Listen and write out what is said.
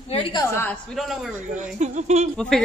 We already got lost. We don't know where we're going. We'll figure.